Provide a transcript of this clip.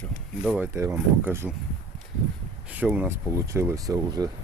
Давайте я вам покажу, що у нас вийшло вже.